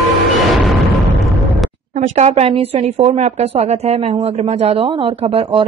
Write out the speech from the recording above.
नमस्कार, prime news 24 में आपका स्वागत है। मैं हूं अग्रिमा जादौन और खबर और।